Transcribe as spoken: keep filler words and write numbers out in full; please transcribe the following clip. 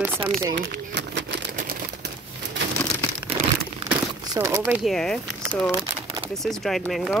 Something. So over here, so this is dried mango.